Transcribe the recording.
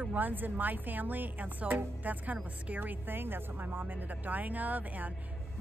Runs in my family, and so that's kind of a scary thing. That's what my mom ended up dying of, and